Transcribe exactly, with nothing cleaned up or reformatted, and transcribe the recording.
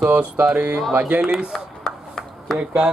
Το σουτάρει Βαγγέλης και κάνει.